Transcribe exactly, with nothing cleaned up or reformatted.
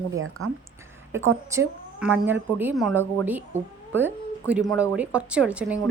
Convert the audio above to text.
കൂടിയാക്കാം. കുറച്ച് മഞ്ഞൾപ്പൊടി, മുളക് പൊടി, ഉപ്പ്, കുരുമുളക് പൊടി, കുറച്ച് വെളിച്ചെണ്ണയും കൂടി.